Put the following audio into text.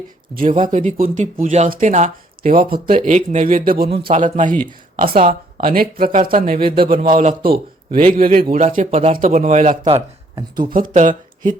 जेव्हा कधी कोणती पूजा असते ना, तेव्हा फक्त एक नैवेद्य बनवून चालत नाही, असा अनेक प्रकारचा नैवेद्य बनवावा लागतो, वेगवेगळे गुळाचे पदार्थ बनवावे लागतात आणि तू फक्त हे.